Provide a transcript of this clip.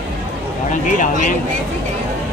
Rồi đăng ký rồi nha.